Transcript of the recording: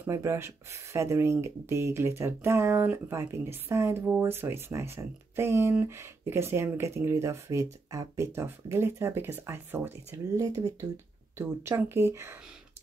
My brush, feathering the glitter down, wiping the side wall so it's nice and thin. You can see I'm getting rid of it a bit of glitter because I thought it's a little bit too chunky.